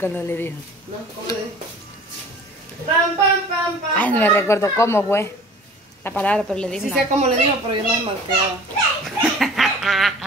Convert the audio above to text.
Cuando le dijo. No, ¿cómo le dijo? Pam, pam, pam, pam. Ay, no me recuerdo cómo fue la palabra, pero le dijo. Sí sé cómo le dijo, pero yo no me malcriada.